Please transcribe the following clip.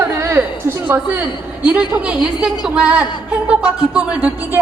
주신 것은 이를 통해 일생 동안 행복과 기쁨을 느끼게.